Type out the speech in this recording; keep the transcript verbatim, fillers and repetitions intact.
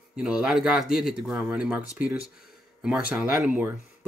You know, a lot of guys did hit the ground running, Marcus Peters and Marshon Lattimore.